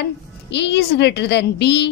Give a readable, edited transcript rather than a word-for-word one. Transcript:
A is greater than B.